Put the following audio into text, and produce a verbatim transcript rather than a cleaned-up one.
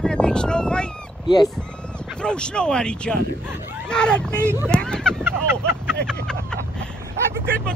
A big snow fight? Yes. Throw snow at each other. Not at me, damn it. Oh, okay. Have a good one.